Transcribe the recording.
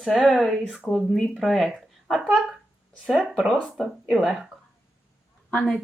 Це і складний проект. А так, все просто і легко. А на